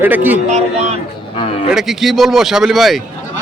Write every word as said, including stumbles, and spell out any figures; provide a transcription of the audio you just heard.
এটা কি এটা কি কি বলবো সাবেলি ভাই?